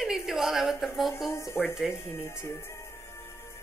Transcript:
Didn't he do all that with the vocals, or did he need to?